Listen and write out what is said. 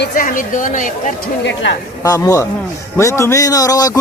आम्ही 2 एकर ठेवून घेतला. हा, मग म्हणजे तुम्ही नवरा बायको.